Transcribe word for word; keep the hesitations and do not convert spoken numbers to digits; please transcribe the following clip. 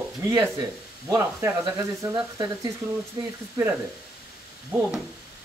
Miyasi. Bu ham Xitoyga zakaz etsanglar, Xitoyda tez kun ichida yetkazib beradi. Bu.